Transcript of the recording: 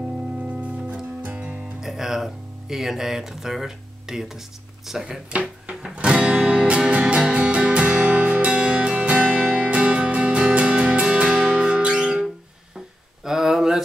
E and A at the third, D at the second. That's